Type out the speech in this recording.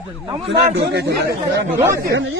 དང་པོ་མར་འགྲོ་སྐད་ཆ་ལ།